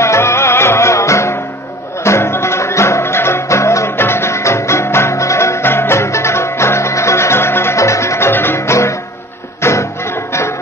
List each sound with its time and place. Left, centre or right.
0.0 s music: left